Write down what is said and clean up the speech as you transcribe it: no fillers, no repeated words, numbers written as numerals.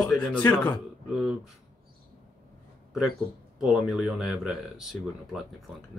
Cirka? Znam, preko pola miliona evra je sigurno platni fond.